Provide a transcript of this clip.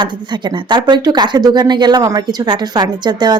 শান্তিতে থাকে না। তারপর একটু কাঠের দোকানে গেলাম, আমার কিছু কাঠের ফার্নিচার দেওয়া।